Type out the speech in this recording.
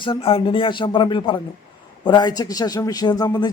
ആന്റണി ആശാംപറമ്പിൽ പറഞ്ഞു. ഒരാഴ്ചയ്ക്ക് ശേഷം വിഷയം സംബന്ധിച്ച്.